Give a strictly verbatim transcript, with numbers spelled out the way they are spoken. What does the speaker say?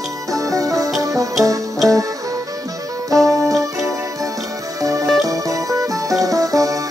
(no speech)